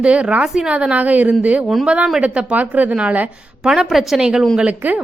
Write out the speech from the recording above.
ராசிநாதனாக இருந்து 9ஆம் இடத்தை பார்க்கறதுனால பண பிரச்சனைகள் உங்களுக்கு